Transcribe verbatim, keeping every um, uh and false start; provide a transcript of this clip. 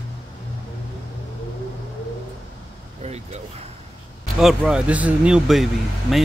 There you go. All right, this is a new baby.